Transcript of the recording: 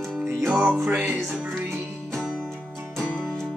You're a crazy breed.